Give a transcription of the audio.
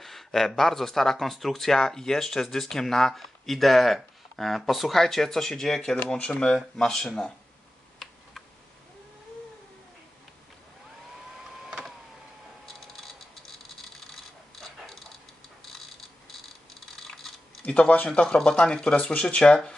Bardzo stara konstrukcja, jeszcze z dyskiem na IDE. Posłuchajcie, co się dzieje, kiedy włączymy maszynę. I to właśnie to chrobotanie, które słyszycie,